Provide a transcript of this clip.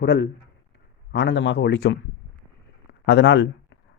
குரல் ஆனந்தமாக ஒலிக்கும். அதனால்.